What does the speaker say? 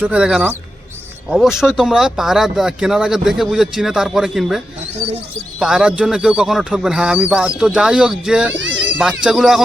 চোখে দেখে নাও। অবশ্যই তোমরা পায়রা কেনার আগে দেখে বুঝে চিনে তারপরে কিনবে। পায়রার জন্য কেউ কখনো ঠকবে না। হ্যাঁ, আমি তো যাই হোক, যে বাচ্চাগুলো এখন।